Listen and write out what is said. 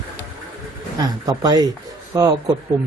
ต่อไปก็กดปุ่ม